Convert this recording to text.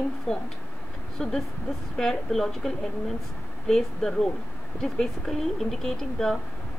Font. So this is where the logical elements plays the role. It is basically indicating the